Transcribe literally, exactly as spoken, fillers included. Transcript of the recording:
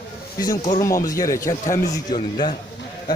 Bizim korunmamız gereken temizlik yönünde.